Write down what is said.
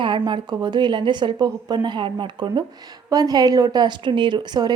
Add ಮಾಡ್ಕೋಬೋದು, ಇಲ್ಲಾಂದರೆ ಸ್ವಲ್ಪ ಉಪ್ಪನ್ನು ಆ್ಯಡ್ ಮಾಡಿಕೊಂಡು 1-2 ಲೋಟ ಅಷ್ಟು ನೀರು ಸೋರೆ.